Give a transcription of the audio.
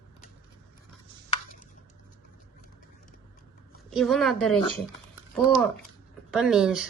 І вона, до речі, поменше.